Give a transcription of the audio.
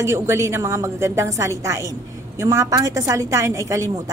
Lagi ugali ng mga magagandang salitain. Yung mga pangit na salitain ay kalimutan.